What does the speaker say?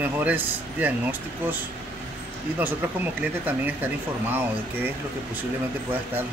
Mejores diagnósticos y nosotros como cliente también estar informados de qué es lo que posiblemente pueda estar.